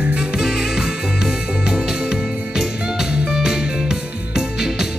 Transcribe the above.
(no speech)